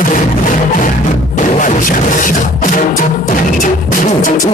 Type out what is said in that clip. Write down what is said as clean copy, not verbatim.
Lights out.